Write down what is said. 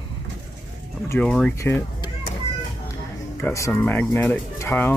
Jewelry kit. Got some magnetic tile.